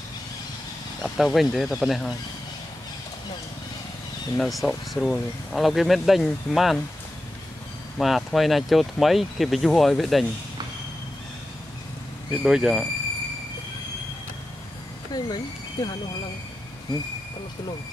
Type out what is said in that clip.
អត់ទៅវិញទេតែប៉ុណ្ណេះហើយនៅសុខស្រួលឥឡូវគេមានដេញប្រហែលមកថ្មីណាចូលថ្មីគេបញ្យុះឲ្យវាដេញវាដូច ឃើញមិញទិសអានោះឡើងត្រឡប់ទៅលង។